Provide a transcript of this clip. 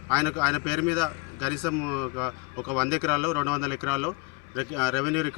ఆయన పేరు మీద కనీసం ఒక 100 ఎకరాలు, 200 ఎకరాలు రెవెన్యూ.